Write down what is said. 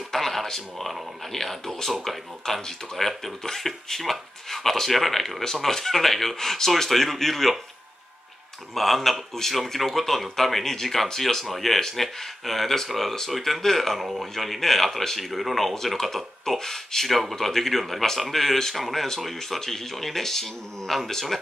端な話も同窓会の幹事とかやってると暇、私やらないけどね、そんなことやらないけど、そういう人いるよ。まあ、あんな後ろ向きのことのために時間費やすのは嫌やしね、ですからそういう点で非常にね、新しいいろいろな大勢の方と知り合うことができるようになりました。でしかもね、そういう人たち非常に熱心なんですよね。